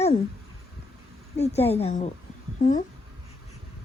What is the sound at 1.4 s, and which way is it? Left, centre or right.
Speech, left.